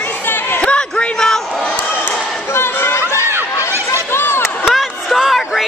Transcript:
Come on, Greenville. Come on, score, Greenville.